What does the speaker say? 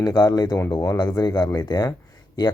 ఇన్ని కార్లు అయితే ఉండవు లగ్జరీ కార్లు అయితే.